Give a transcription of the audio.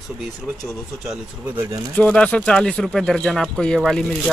120 रुपये, 1440 रुपये दर्जन है। 1440 रुपये दर्जन आपको ये वाली मिल जाए।